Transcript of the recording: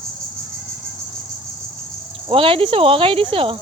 ওগাই দিছো, ওগাই দিছো।